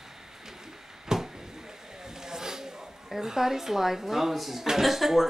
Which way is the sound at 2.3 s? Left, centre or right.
Centre.